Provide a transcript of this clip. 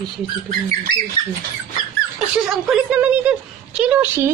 Ay, sus, ang kulit naman nito. Chiloshi.